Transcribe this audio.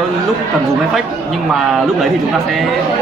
Lúc cần dùng effect, nhưng mà lúc đấy thì chúng ta sẽ.